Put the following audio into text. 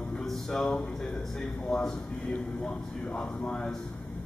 With Cell, we take that same philosophy and we want to optimize.